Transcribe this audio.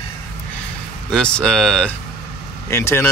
This antenna